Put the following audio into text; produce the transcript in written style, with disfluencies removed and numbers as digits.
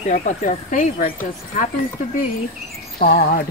But their favorite just happens to be Bod.